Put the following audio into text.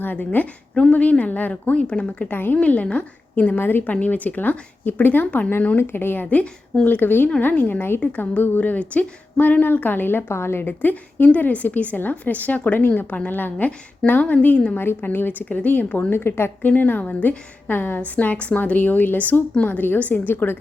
ஆகாதுங்க, ரொம்பவே நல்லாயிருக்கும். இப்போ நமக்கு டைம் இல்லைன்னா இந்த மாதிரி பண்ணி வச்சுக்கலாம். இப்படி தான் பண்ணணும்னு கிடையாது. உங்களுக்கு வேணும்னா நீங்கள் நைட்டு கம்பு ஊற வச்சு மறுநாள் காலையில் பால் எடுத்து இந்த ரெசிபிஸ் எல்லாம் ஃப்ரெஷ்ஷாக கூட நீங்கள் பண்ணலாங்க. நான் வந்து இந்த மாதிரி பண்ணி வச்சுக்கிறது என் பொண்ணுக்கு டக்குன்னு நான் வந்து ஸ்நாக்ஸ் மாதிரியோ இல்லை சூப் மாதிரியோ செஞ்சு கொடுக்க.